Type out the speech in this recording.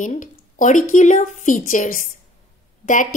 And auricular features, that